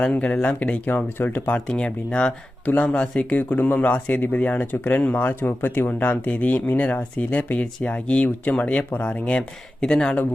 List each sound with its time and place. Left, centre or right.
0.0 s speech: left
1.5 s speech: left
3.5 s speech: left
4.6 s speech: left
5.3 s speech: left; by 10.2 s centre